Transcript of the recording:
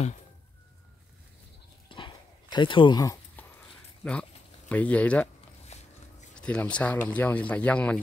Thấy thương không? Đó, bị vậy đó. Thì làm sao làm do mà dân mình.